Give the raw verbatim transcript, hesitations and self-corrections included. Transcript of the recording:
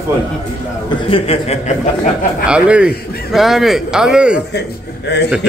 For you. Ali, Mammy, Ali.